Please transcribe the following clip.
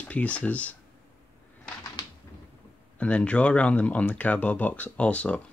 Pieces and then draw around them on the cardboard box also.